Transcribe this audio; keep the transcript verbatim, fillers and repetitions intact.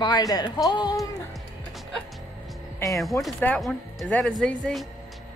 Right at home. And what is that one? Is that a Z Z?